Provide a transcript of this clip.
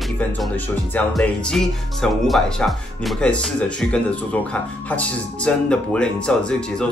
1分钟的休息，这样累积成500下。你们可以试着去跟着做做看，它其实真的不累，你照着这个节奏。